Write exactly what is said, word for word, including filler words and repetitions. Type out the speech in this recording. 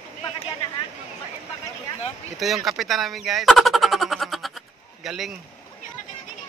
Ito yung kapitan namin, guys. Sobrang galing.